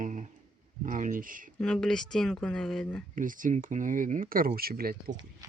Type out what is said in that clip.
Говніще. Ну, блістінку не видно. Блістінку не видно. Ну, короче, блядь, похуй.